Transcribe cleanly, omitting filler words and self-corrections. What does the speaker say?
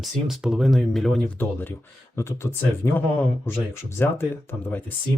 7,5 мільйонів доларів. Ну, тобто це в нього вже, якщо взяти, там давайте 7.